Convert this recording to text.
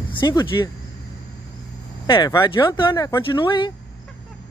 5 dias. É, vai adiantando, né? Continua aí.